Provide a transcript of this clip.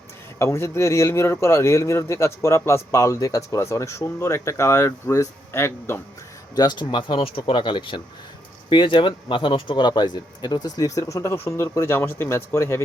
এবং নিচের দিকে রিয়েল মিরর করা, রিয়েল মিরর দিয়ে কাজ করা, প্লাস পার্ল দিয়ে কাজ করা আছে। অনেক সুন্দর একটা কালারের ড্রেস, একদম জাস্ট মাথা নষ্ট করা কালেকশন পেয়ে যাবেন মাথা নষ্ট করা প্রাইসে। এটা হচ্ছে স্লিভসের পোর্শনটা খুব সুন্দর করে জামার সাথে ম্যাচ করে হেভি।